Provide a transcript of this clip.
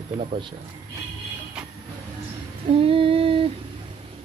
Ito na po siya. Eh.